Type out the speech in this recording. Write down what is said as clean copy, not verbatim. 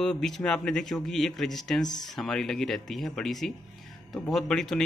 बीच में आपने देखी होगी एक रेजिस्टेंस हमारी लगी रहती है बड़ी सी, तो बहुत बड़ी तो नहीं।